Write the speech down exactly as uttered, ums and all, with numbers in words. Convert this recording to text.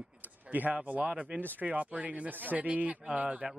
You have a lot of industry operating in the city uh, that.